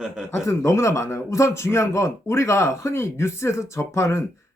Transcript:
하여튼 너무나 많아요. 우선 중요한 건 우리가 흔히 뉴스에서 접하는